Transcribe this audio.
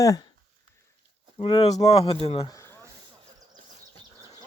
Вже злагодено.